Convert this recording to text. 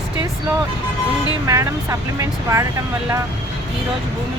స్టేజ్లో ఉండి madam supplements వాడటం వల్ల ఈరోజు భూమి.